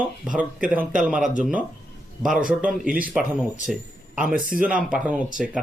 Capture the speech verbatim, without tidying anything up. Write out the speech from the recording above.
ভারতকে এখন তেল মারার জন্য বারোশো টন ইলিশ পাঠানো হচ্ছে, আমের সিজন আম পাঠানো হচ্ছে।